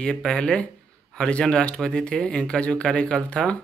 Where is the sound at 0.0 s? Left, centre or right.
Centre.